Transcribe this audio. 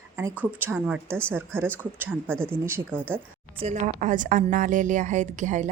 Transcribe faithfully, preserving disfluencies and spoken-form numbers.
आणि खूप छान वाटतं. सर खरंच खूप छान पद्धतीने शिकवतात. चला, आज अण्णा आलेले आहेत घ्यायला.